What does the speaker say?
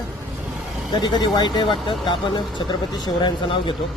कधी कधी वाईटही वाटतं का आपण छत्रपती शिवरायांचं नाव घेतो.